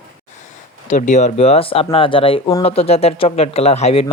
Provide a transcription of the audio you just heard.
তো dear viewers, আপনারা যারা এই উন্নত জাতের chocolate colour hybrid.